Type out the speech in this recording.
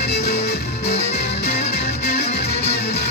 (no speech)